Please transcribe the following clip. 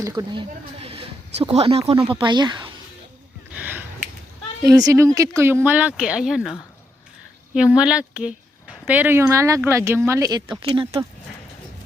Likod na yan. So, kuha na ako ng papaya. Yung sinungkit ko, yung malaki, ayan oh. Yung malaki. Pero yung nalaglag, yung maliit, okay na to.